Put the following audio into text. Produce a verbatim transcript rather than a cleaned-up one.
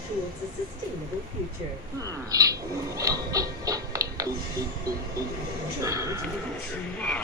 Towards a sustainable future.